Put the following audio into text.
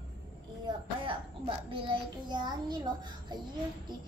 Iya, kayak Mbak Bila itu nyanyi loh. Ayo di.